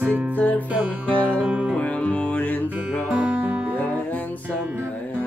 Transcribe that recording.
Sitter för mig själv och jag mår inte bra. Jag är ensam, jag är.